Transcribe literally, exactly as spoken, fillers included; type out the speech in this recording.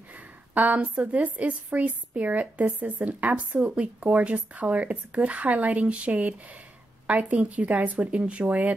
Um, so this is Free Spirit. This is an absolutely gorgeous color. It's a good highlighting shade. I think you guys would enjoy it.